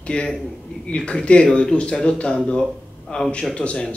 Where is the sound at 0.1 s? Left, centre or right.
Left.